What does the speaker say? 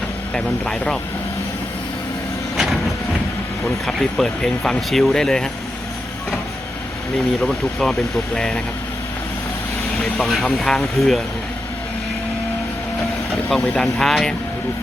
แต่มันหลายรอบ คนขับที่เปิดเพลงฟังชิลได้เลยฮะ ไม่มีรถบรรทุกเข้ามาเป็นตัวแปรนะครับ ไม่ต้องทำทางเผื่อ ไม่ต้องไปดันท้ายฮะดู